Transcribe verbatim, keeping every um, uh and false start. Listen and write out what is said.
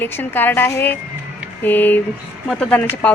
Election card आहे, हे मतदानाच्या पाव.